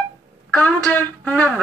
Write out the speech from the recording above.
Counter number.